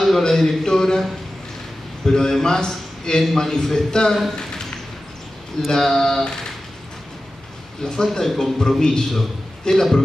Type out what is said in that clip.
A la directora, pero además en manifestar la falta de compromiso de la